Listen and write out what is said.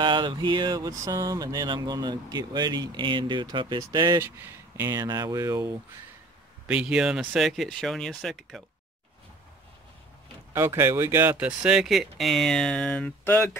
Out of here with some, and then I'm gonna get ready and do a top of this dash, and I will be here in a second showing you a second coat. Okay, we got the second and third.